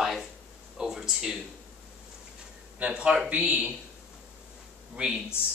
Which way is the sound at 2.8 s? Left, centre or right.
Centre.